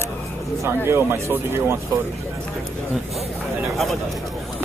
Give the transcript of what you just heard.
Sangil, my soldier here wants photos.